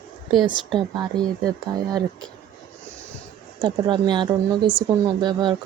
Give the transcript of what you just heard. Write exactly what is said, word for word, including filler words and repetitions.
টেস্টটা বাড়িয়ে দেয় তাই আর কি। তারপর আমি আর অন্য কিছু কোনো ব্যবহার।